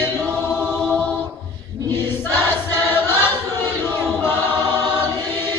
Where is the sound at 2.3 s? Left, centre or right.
Left.